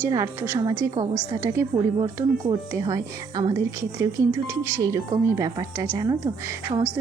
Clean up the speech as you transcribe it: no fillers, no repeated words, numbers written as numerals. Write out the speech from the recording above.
আর্থসামাজিক অবস্থাটাকে পরিবর্তন করতে হয়। আমাদের ক্ষেত্রেও কিন্তু ঠিক সেই রকমই ব্যাপারটা, জানো তো। সমস্ত।